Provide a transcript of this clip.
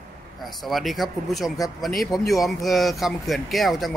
สวัสดีครับคุณผู้ชมครับ วันนี้ผมอยู่อำเภอคำเขื่อนแก้วจังหวัด